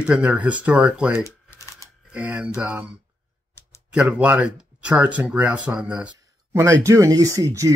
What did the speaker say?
In there historically and get a lot of charts and graphs on this. When I do an ECG